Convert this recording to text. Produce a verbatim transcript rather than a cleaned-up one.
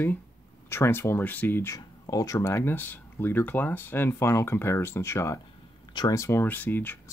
Transformers Siege Ultra Magnus Leader Class, and final comparison shot, Transformers Siege.